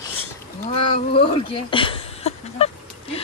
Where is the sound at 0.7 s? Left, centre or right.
Centre.